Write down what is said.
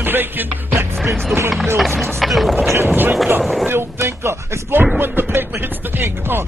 Bacon, backspins the windmills, who's still the gin drinker, ill thinker, exploding when the paper hits the ink.